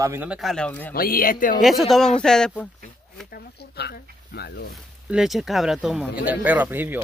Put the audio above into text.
A mí no me cale, hombre. Oye, este hombre. ¿Eso toman ustedes, pues? Sí. Malo. Leche cabra toman. El perro al principio.